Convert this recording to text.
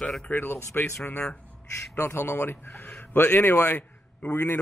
I had to create a little spacer in there. Shh, don't tell nobody. But anyway, we need to